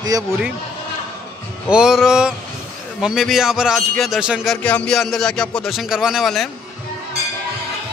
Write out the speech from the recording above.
है पूरी। और मम्मी भी यहाँ पर आ चुके हैं दर्शन करके, हम भी अंदर जाके आपको दर्शन करवाने वाले हैं।